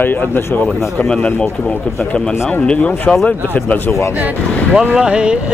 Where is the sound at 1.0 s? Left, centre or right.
Centre.